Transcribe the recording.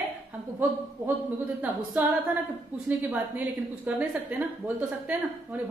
हमको बहुत बहुत, मेरे को तो इतना गुस्सा आ रहा था ना कि पूछने की बात नहीं, लेकिन कुछ कर नहीं सकते ना, बोल तो सकते हैं ना।